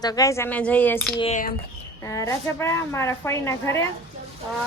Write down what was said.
તો ગાઈઝ, અમે જઈએ છીએ રાજપરા મારા ફઈના ઘરે.